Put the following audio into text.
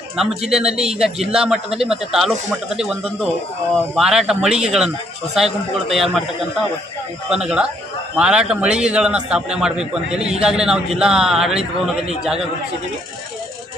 ನಮ್ಮ ಜಿಲ್ಲೆಯಲ್ಲಿ ಈಗ ಜಿಲ್ಲಾ ಮಟ್ಟದಲ್ಲಿ ಮತ್ತು ತಾಲೂಕು ಮಟ್ಟದಲ್ಲಿ ಒಂದೊಂದು ಮಾರಾಟ ಮಳಿಗೆಗಳನ್ನು, ಸ್ವಸಹಾಯ ಗುಂಪುಗಳು ತಯಾರು ಮಾಡ್ತಕ್ಕಂಥ ಉತ್ಪನ್ನಗಳ ಮಾರಾಟ ಮಳಿಗೆಗಳನ್ನು ಸ್ಥಾಪನೆ ಮಾಡಬೇಕು ಅಂತೇಳಿ ಈಗಾಗಲೇ ನಾವು ಜಿಲ್ಲಾ ಆಡಳಿತ ಭವನದಲ್ಲಿ ಜಾಗ ಗುರುತಿಸಿದ್ದೀವಿ.